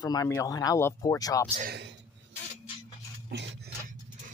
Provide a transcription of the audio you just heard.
For my meal, and I love pork chops.